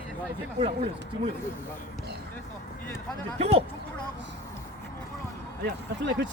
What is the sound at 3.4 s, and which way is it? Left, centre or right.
Speech, right.